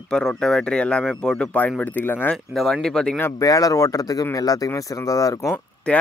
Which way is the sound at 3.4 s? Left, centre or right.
Left.